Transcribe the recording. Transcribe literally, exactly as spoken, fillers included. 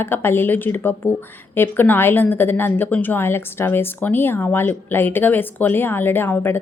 పల్లీలు, జీడిపప్పు వేపుకున్న ఆయిల్ ఉంది కదండి, అందులో కొంచెం ఆయిల్ ఎక్స్ట్రా వేసుకొని ఆవాలు లైట్గా వేసుకోవాలి. ఆల్రెడీ ఆవ.